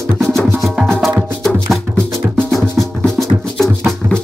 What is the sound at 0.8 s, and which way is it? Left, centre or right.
Music, centre.